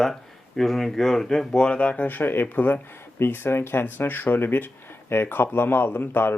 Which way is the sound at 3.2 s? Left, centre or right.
Left.